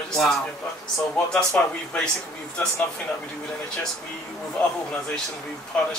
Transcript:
Wow. So that's why that's another thing that we do with NHS. We, with other organisations, we partner.